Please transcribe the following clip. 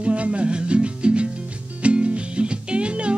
Woman. Ain't no.